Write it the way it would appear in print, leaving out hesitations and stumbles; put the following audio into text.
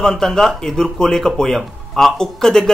సమర్థవంతంగా ఎదుర్కోలేకపోయాం. ఆ ఒక్క దగ్గర.